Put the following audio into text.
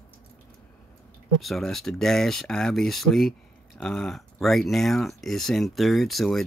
So that's the dash, obviously. Right now it's in third, so it